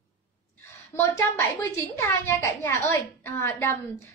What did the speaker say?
179k nha cả nhà ơi. Đầm.